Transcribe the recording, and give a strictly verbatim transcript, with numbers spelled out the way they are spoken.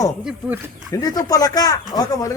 Hindi po. Hindi ito palaka. Hawakan mo.